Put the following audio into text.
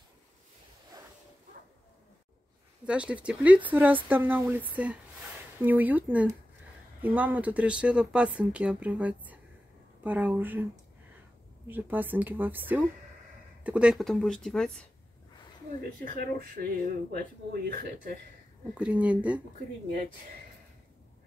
Зашли в теплицу, раз там на улице неуютно. И мама тут решила пасынки обрывать. Пора уже. Уже пасынки вовсю. Ты куда их потом будешь девать? Ну, если хорошие, возьму их это. Укоренять, да? Укоренять.